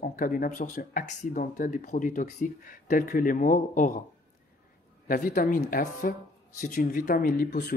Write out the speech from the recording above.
En cas d'une absorption accidentelle des produits toxiques tels que les morts au rat. La vitamine F, c'est une vitamine liposoluble.